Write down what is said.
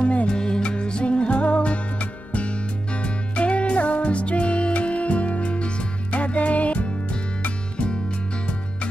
Many losing hope in those dreams that they.